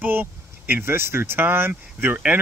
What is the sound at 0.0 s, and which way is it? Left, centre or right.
Speech, right.